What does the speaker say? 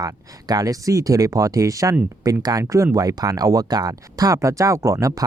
ศ Galaxy Teleportation เป็นการเคลื่อนไหวผ่านอวกาศ ถ้าพระเจ้าเกราะนภา